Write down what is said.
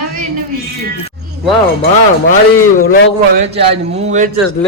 વાહ માં, મારી વ્લોગમાં વેચે, આજ હું વેચેસ.